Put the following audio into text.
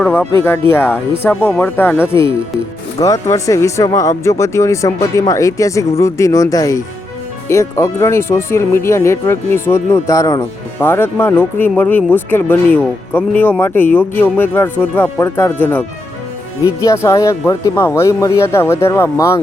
વાપરી કાઢ્યા, હિસાબો મળતા નથી. ગત વર્ષે વિશ્વમાં અબજોપતિઓની સંપત્તિમાં ઐતિહાસિક વૃદ્ધિ નોંધાઈ. એક અગ્રણી સોશિયલ મીડિયા નેટવર્કની શોધનું તારણ. ભારતમાં નોકરી મળવી મુશ્કેલ બન્યું, કંપનીઓ માટે યોગ્ય ઉમેદવાર શોધવા પડકારજનક. વિદ્યા સહાયક ભરતીમાં વયમર્યાદા વધારવા માંગ.